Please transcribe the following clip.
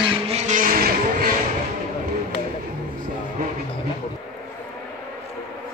(no speech)